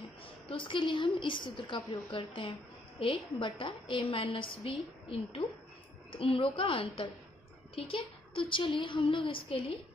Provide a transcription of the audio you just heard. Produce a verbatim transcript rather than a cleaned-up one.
तो उसके लिए हम इस सूत्र का प्रयोग करते हैं, ए बटा ए minus B into उम्रों का अंतर। ठीक है, तो चलिए हम लोग इसके लिए।